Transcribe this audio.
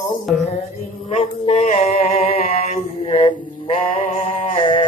إلا الله والله.